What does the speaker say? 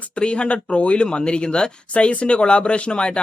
300 പ്രോയിലും വന്നിരിക്കുന്നത്. സൈസിന്റെ കൊളാബറേഷനുമായിട്ടാണ്.